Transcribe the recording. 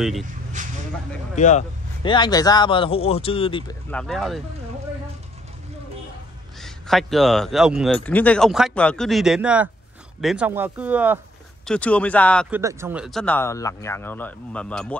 Đi. Kia. Thế anh phải ra mà hộ chứ đi làm đéo đi. Khách cái ông, những cái ông khách mà cứ đi đến xong cứ chưa mới ra quyết định xong lại rất là lằng nhằng lại mà muộn.